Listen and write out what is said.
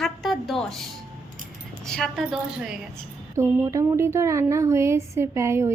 7:10, 7:10 হয়ে গেছে। তো মোটামুটি তো রান্না হয়ে এসছে প্রায়।